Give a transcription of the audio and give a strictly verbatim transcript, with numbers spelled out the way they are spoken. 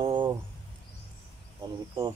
Ano ito?